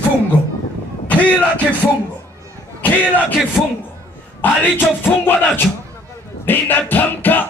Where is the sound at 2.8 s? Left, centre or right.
Left.